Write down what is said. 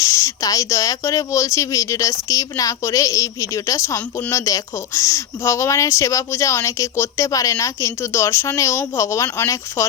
তাই দয়া করে বলছি, ভিডিওটা স্কিপ না করে এই ভিডিওটা সম্পূর্ণ দেখো। ভগবানের সেবা পূজা অনেকে করতে পারে না, কিন্তু দর্শনেও ভগবান অনেক ফল।